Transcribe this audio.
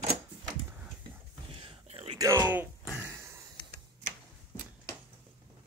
There we go.